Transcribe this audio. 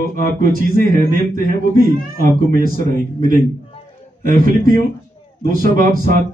आपको चीजें हैं, नेमतें हैं, वो भी आपको मुयस्सर आएंगी, मिलेंगी। फिलिप्पियों दूसरा बाब 7।